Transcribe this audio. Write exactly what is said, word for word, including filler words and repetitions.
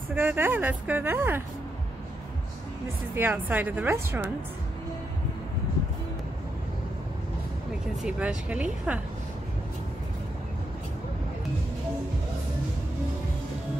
Let's go there, let's go there. This is the outside of the restaurant. We can see Burj Khalifa.